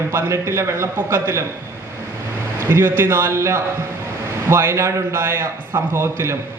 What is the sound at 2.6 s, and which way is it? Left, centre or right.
A man's voice, right.